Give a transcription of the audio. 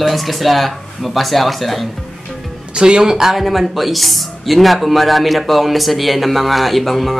Influence ko sila, mapasaya ko sila yun. So yung akin naman po is, yun nga po, marami na po akong nasalihan ng mga ibang mga